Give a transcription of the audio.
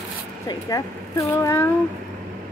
Take that pillow out.